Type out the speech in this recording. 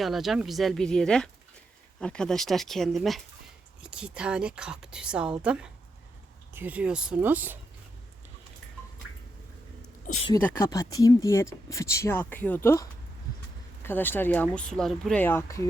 Alacağım güzel bir yere. Arkadaşlar kendime iki tane kaktüs aldım. Görüyorsunuz. Suyu da kapatayım. Diğer fıçıya akıyordu. Arkadaşlar yağmur suları buraya akıyor.